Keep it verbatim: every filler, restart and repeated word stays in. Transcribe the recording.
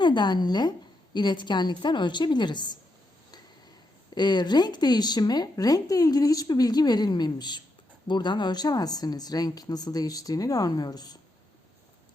Nedenle iletkenlikten ölçebiliriz. E, renk değişimi, renkle ilgili hiçbir bilgi verilmemiş. Buradan ölçemezsiniz. Renk nasıl değiştiğini görmüyoruz.